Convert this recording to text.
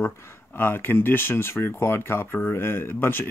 conditions for your quadcopter, a bunch of